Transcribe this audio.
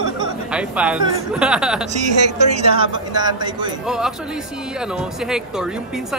Hi, fans! Si Hector, inaantay ko eh. Oh, actually si Hector, yung pinsan.